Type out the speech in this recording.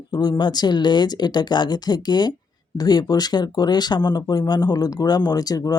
রুই মাছের লেজ, এটাকে আগে থেকে ধুয়ে পরিষ্কার করে সামান্য পরিমাণ হলুদ গুঁড়া, মরিচের গুঁড়া।